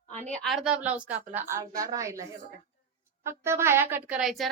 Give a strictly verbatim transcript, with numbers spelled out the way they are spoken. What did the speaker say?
आणि अर्धा ब्लाऊज कापला, अर्धा राहिला. हे बघा, फक्त बाह्या कट करायच्या.